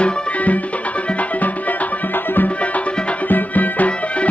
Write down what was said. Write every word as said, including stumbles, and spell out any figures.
(no speech)